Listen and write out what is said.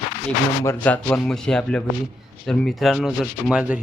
एक नंबर जातवान म्हशी आहे आपल्यापाशी. तर मित्रांनो, जर तुम्हाला जर.